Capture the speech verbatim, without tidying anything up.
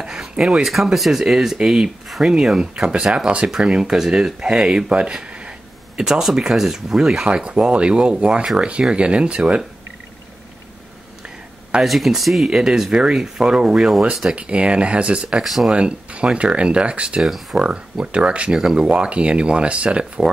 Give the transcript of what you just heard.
Anyways, Compasses is a premium compass app. I'll say premium because it is pay, but it's also because it's really high quality. We'll watch it right here and get into it. As you can see, it is very photorealistic and it has this excellent pointer index to for what direction you're gonna be walking and you wanna set it for.